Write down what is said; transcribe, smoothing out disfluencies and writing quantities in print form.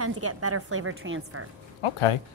Tend to get better flavor transfer. Okay.